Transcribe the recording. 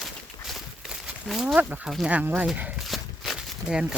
โอ้ย บักเขาย่างไว แล่นก็